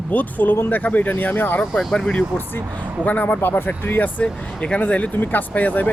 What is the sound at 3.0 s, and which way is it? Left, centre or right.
Speech, left.